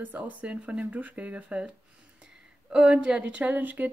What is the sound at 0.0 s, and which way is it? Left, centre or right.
Speech, right.